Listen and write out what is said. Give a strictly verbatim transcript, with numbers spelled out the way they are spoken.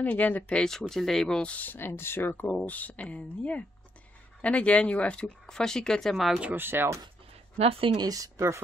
And again the page with the labels and the circles, and yeah. And again you have to fussy cut them out yourself. Nothing is perfect.